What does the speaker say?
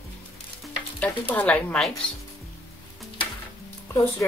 Like people have like mics close to their